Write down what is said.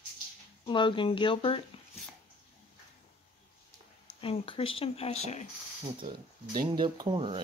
Logan Gilbert. And Cristian Pache. With a dinged up corner.